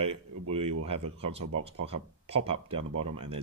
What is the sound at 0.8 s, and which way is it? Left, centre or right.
Speech, centre.